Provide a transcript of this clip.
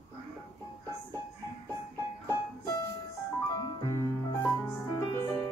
Agora eu vou colocar certinho. Isso aqui é legal quando está conversando.